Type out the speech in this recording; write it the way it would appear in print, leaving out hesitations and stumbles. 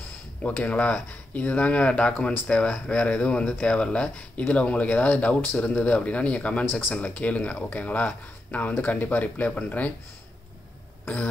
ஓகேங்களா? இதுதாங்க டாக்குமெண்ட்ஸ் தேவை, வேறு எதுவும் வந்து தேவையில்ல. இதில் உங்களுக்கு ஏதாவது டவுட்ஸ் இருந்தது அப்படின்னா நீங்கள் கமெண்ட் செக்ஷனில் கேளுங்க. ஓகேங்களா? நான் வந்து கண்டிப்பாக ரிப்ளை பண்ணுறேன்.